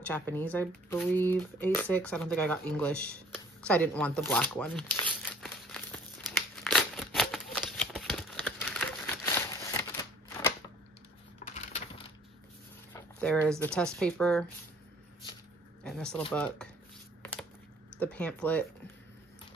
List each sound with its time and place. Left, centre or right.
0.0 s speech: centre
5.4 s crumpling: centre
11.4 s a sound: centre
12.9 s speech: centre
15.8 s speech: centre
17.9 s speech: centre